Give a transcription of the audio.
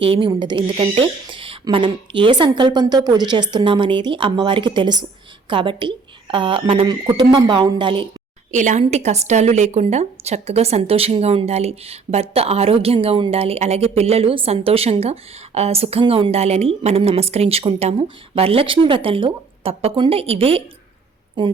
ఏమీ ఉండదు. ఎందుకంటే మనం ఏ సంకల్పంతో పూజ చేస్తున్నాం అనేది అమ్మవారికి తెలుసు. కాబట్టి మనం కుటుంబం బాగుండాలి, ఎలాంటి కష్టాలు లేకుండా చక్కగా సంతోషంగా ఉండాలి, భర్త ఆరోగ్యంగా ఉండాలి, అలాగే పిల్లలు సంతోషంగా సుఖంగా ఉండాలని మనం నమస్కరించుకుంటాము. వరలక్ష్మి వ్రతంలో తప్పకుండా ఇవే.